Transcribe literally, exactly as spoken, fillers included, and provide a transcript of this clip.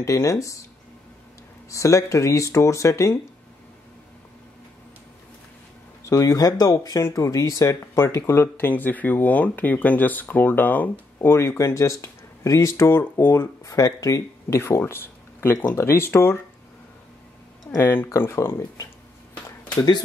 Maintenance, select restore setting. So you have the option to reset particular things if you want. You can just scroll down, or you can just restore all factory defaults. Click on the restore and confirm it. So this